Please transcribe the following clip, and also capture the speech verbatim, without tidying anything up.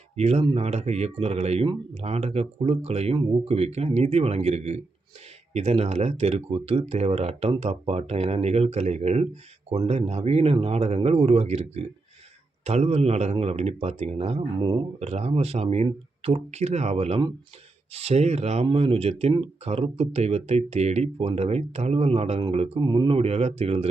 இளம் நாடக இயக்குநர்களையும் நாடக குழுக்களையும் ஊக்குவிக்க நிதி வழங்கியிருக்கு. இதனால் தெருக்கூத்து, தேவராட்டம், தப்பாட்டம் என நிகழ்கலைகள் கொண்ட நவீன நாடகங்கள் உருவாகியிருக்கு. தழுவல் நாடகங்கள் அப்படின்னு பார்த்தீங்கன்னா மு. ராமசாமியின் துர்க்கிர அவலம், சே. ராமானுஜத்தின் கருப்பு தெய்வத்தை தேடி போன்றவை தழுவல் நாடகங்களுக்கு முன்னோடியாக திகழ்ந்திருக்கு.